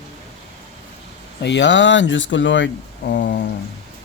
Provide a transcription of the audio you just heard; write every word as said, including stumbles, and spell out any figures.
Ayan, Diyos ko Lord. Oh.